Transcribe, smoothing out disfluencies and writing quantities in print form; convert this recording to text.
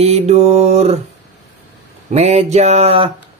Tidur, meja.